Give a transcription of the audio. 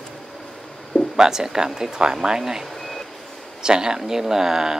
Bạn sẽ cảm thấy thoải mái ngay. Chẳng hạn như là.